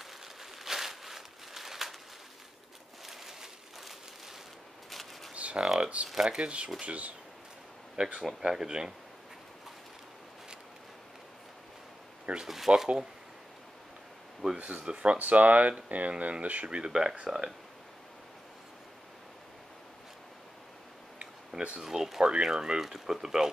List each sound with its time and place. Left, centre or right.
0.0 s a sound: centre
3.1 s a sound: centre
5.3 s a sound: right
5.8 s speech: right
6.0 s speech: centre
6.3 s speech: right
8.0 s speech: right
12.4 s speech: centre
14.5 s speech: right
16.7 s speech: centre
21.5 s speech: centre
22.2 s speech: right